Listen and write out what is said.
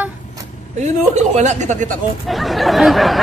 Ayun o, wala. Kita-kita ko. Ay.